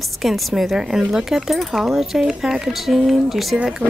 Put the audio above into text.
SkinSmoother, and look at their holiday packaging. Do you see that